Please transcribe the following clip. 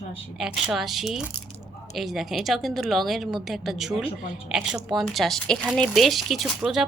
180। এই দেখেন, এটাও কিন্তু লংয়ের মধ্যে একটা ঝুল, 150। এখানে বেশ কিছু।